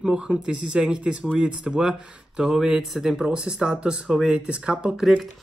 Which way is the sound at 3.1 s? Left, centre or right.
Centre.